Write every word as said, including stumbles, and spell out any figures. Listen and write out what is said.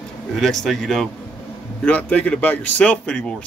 And the next thing you know, you're not thinking about yourself anymore.